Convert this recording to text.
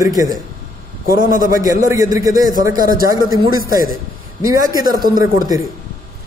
ಹೆದರಿಕೆ ಇದೆ, ಕೊರೋನಾದ ಬಗ್ಗೆ ಎಲ್ಲರಿಗೂ ಹೆದರಿಕೆ ಇದೆ, ಸರ್ಕಾರ ಜಾಗೃತಿ ಮೂಡಿಸ್ತಾ ಇದೆ. ನೀವು ಯಾಕೆ ಈ ಥರ ತೊಂದರೆ ಕೊಡ್ತೀರಿ?